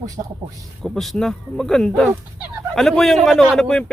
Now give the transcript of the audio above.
Kupos na kupos. Kupos na. Maganda. Ano po yung